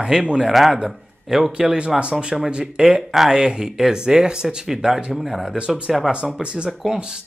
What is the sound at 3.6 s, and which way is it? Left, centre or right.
Speech, centre.